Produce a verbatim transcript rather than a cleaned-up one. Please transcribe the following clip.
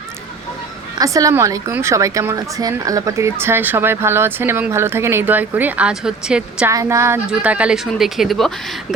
আসসালামু আলাইকুম, সবাই কেমন আছেন? আল্লাহ পাকের ইচ্ছায় সবাই ভালো আছেন এবং ভালো থাকেন এই দোয়াই করি। আজ হচ্ছে চায়না জুতা কালেকশন দেখিয়ে দেবো।